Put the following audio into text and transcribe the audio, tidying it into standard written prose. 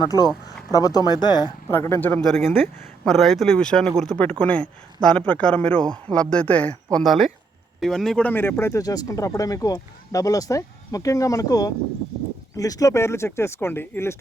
అన్నట్లు ప్రభుత్వం అయితే ప్రకటించడం జరిగింది. మరి రైతులు ఈ విషయాన్ని గుర్తుపెట్టుకుని దాని ప్రకారం మీరు లబ్ధి అయితే పొందాలి. ఇవన్నీ కూడా మీరు ఎప్పుడైతే చేసుకుంటారో అప్పుడే మీకు డబ్బులు వస్తాయి. ముఖ్యంగా మనకు లిస్ట్లో పేర్లు చెక్ చేసుకోండి. ఈ లిస్ట్.